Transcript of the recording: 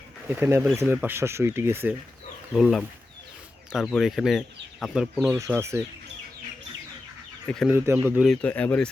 এখানে অ্যাভারেজ 500-700 ইট গেছে ধরলাম, তারপরে এখানে আপনার 1500 আছে। এখানে যদি আমরা ধরি তো অ্যাভারেজ।